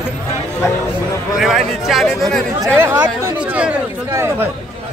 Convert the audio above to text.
अरे भाई, नीचे आने दो ना, नीचे। अरे हाथ तो नीचे।